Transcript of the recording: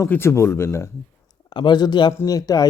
কিছু বলবে না। আবার যদি আপনি একটা